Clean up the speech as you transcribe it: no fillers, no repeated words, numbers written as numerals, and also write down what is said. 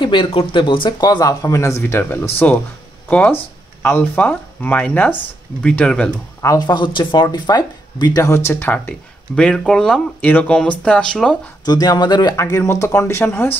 বের করতে বলছে cos alpha minus bitter value. So cos alpha minus bitter value, alpha হচ্ছে 45, বিটা হচ্ছে 30। বের করলাম, এরকম অবস্থায় আসলো। যদি আমাদের ওই আগের মতো কন্ডিশন হয়।